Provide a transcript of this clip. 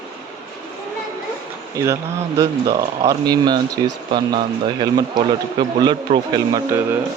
இதெல்லாம் வந்து இந்த army mens use பண்ண அந்த ஹெல்மெட் போல் இருக்குது. Bullet proof helmet இது.